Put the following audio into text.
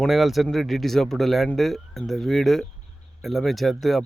3.25 send DTC approved land, இந்த வீடு எல்லாமே சேர்த்து.